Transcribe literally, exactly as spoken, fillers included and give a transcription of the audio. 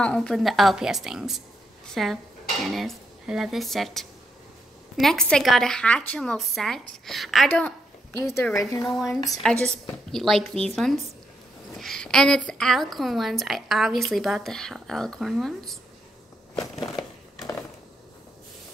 Open the L P S things. So, here it is. I love this set. Next, I got a Hatchimal set. I don't use the original ones. I just like these ones. And it's Alicorn ones. I obviously bought the Alicorn ones.